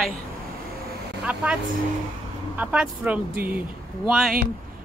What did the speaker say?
Apart from the wine.